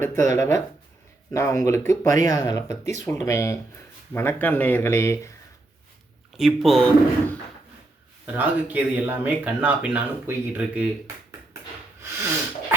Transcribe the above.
அடுத்த தடவை நான் உங்களுக்கு பரிகாரங்களை பற்றி சொல்கிறேன். வணக்கம் நேயர்களே. இப்போது ராகு கேது எல்லாமே கண்ணா பின்னான்னு போய்கிட்டு இருக்கு.